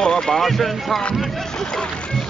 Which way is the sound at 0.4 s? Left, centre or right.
Centre.